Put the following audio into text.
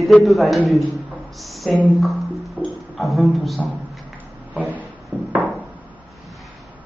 Les dettes peuvent aller de 5 à 20%. Ouais.